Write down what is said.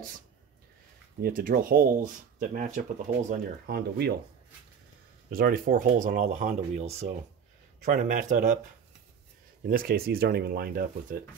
You have to drill holes that match up with the holes on your Honda wheel. There's already 4 holes on all the Honda wheels, so trying to match that up. In this case, these aren't even lined up with it.